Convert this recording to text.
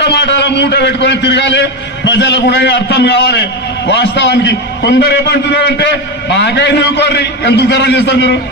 మాటల మూట పెట్టుకొని తిరగాలి, ప్రజలకు కూడా అర్థం కావాలి. వాస్తవానికి కొందరు ఏమంటున్నారంటే బాగా ఎందుకు కోర్రి, ఎందుకు ధర్నా చేస్తారు మీరు?